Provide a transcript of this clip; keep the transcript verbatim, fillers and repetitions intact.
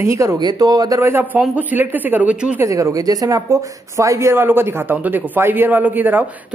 नहीं करोगे तो अदरवाइज आप फॉर्म को सिलेक्ट कैसे करोगे, चूज कैसे करोगे। जैसे मैं आपको फाइव ईयर वालों का दिखाता हूं, तो देखो फाइव ईयर वालों की इधर आओ तो।